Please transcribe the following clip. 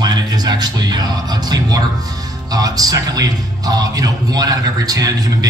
Planet is actually clean water. Secondly, 1 out of every 10 human beings.